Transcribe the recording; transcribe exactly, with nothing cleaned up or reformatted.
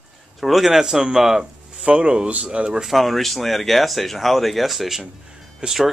So we're looking at some uh, photos uh, that were found recently at a gas station, Holiday gas station, historic.